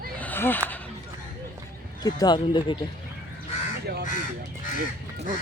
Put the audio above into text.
কি দারুণ দেখো এটা।